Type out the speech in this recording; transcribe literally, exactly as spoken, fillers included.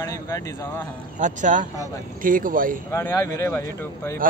गाड़ी जावा है। अच्छा। हाँ भाई। ठीक भाई। गाने आए मेरे भाई यूट्यूब पर।